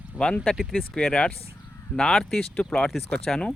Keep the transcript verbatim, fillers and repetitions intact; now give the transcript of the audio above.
One thirty three square yards north east plot తీసుకొచ్చాను.